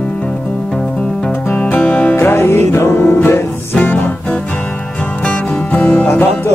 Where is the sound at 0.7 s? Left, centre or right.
Centre.